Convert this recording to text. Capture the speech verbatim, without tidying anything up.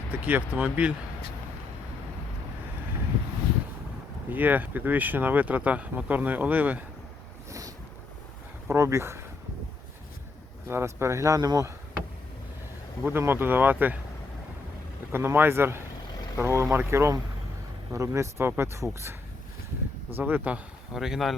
Такий автомобіль. Є підвищена витрата моторної оливи. Пробіг. Зараз переглянемо. Будемо додавати економайзер торгової марки Ром виробництва Petfuchs. Залита оригінальна.